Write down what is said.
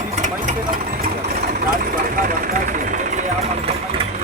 20 पैसे नव्हते. गाडी भरता भरता शेतकरी या मालकांना.